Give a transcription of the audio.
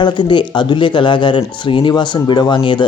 മലയാളത്തിന്റെ അതുല്യ കലാകാരൻ ശ്രീനിവാസൻ വിടവാങ്ങിയത്.